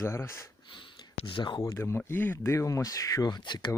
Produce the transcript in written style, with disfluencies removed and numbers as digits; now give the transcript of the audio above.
Зараз заходимо і дивимося, що цікаве.